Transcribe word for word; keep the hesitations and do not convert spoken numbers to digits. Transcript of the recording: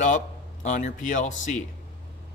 Up on your P L C.